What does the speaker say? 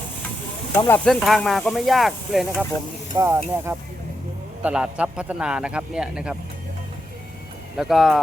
สำหรับเส้นทางมาก็ไม่ยากเลยนะครับ ผมก็เนี่ยครับ ตลาดทรัพย์พัฒนานะครับเนี่ยนะครับ แล้วก็